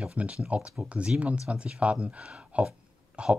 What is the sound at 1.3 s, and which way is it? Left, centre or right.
Speech, centre.